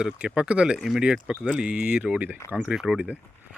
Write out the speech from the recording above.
ಅದಕ್ಕೆ ಪಕ್ಕದಲ್ಲೇ, ಇಮಿಡಿಯೇಟ್ ಪಕ್ಕದಲ್ಲಿ ಈ ರೋಡ್ ಇದೆ, ಕಾಂಕ್ರೀಟ್ ರೋಡ್ ಇದೆ.